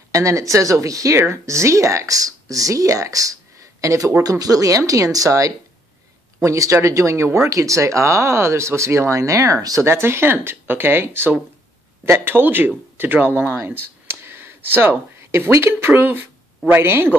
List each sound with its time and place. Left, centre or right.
0.1 s speech: right
4.2 s speech: right
9.8 s speech: right